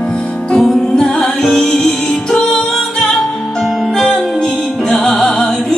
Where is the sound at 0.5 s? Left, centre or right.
Centre.